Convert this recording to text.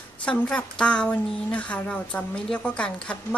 สำหรับตาวันนี้นะคะ เราจะไม่เรียกว่าการคัดเบ้